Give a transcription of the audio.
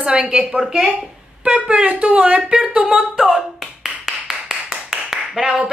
¿Saben qué es por qué? Pepper estuvo despierto un montón. Bravo,